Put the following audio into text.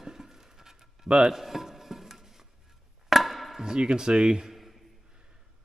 But as you can see,